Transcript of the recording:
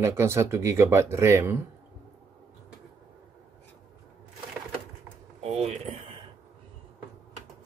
Menggunakan 1 GB RAM. Oh.